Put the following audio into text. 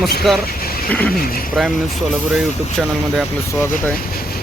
नमस्कार, prime news Solapur या YouTube चॅनलमध्ये आपलं स्वागत आहे.